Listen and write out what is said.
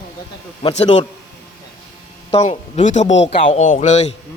มันสะดุด ต้องรื้อเทอร์โบเก่าออกเลย